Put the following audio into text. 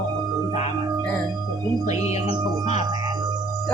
603อ่ะ เออ 604มันถูก500,000